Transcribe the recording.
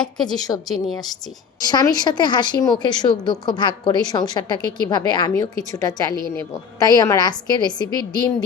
1 KG সবজি নিয়ে আসছি। স্বামীর সাথে হাসি মুখে সুখ দুঃখ ভাগ করেই সংসারটাকে কিভাবে আমিও কিছুটা চালিয়ে নেব। তাই আমার আজকের রেসিপি ডিম।